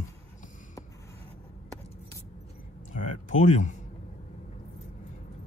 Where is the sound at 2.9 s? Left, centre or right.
Left.